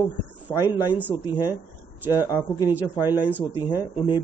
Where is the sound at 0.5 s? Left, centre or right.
Centre.